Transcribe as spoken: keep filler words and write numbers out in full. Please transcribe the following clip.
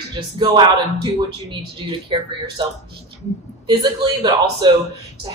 To just go out and do what you need to do to care for yourself physically, but also to